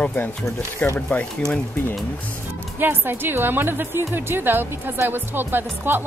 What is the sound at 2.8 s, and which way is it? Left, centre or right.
Speech, right.